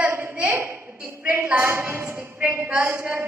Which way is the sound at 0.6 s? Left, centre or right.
Right.